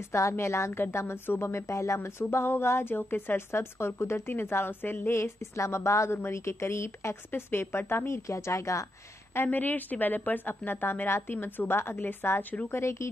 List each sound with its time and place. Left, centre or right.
0.1 s a woman's voice: left
9.3 s a woman's voice: left